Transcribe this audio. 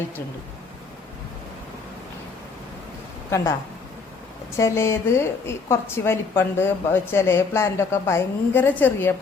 ആയിട്ടുണ്ട്. കണ്ട, ചിലത് കുറച്ച് വലിപ്പമുണ്ട്, ചില പ്ലാന്റൊക്കെ ഭയങ്കര ചെറിയ.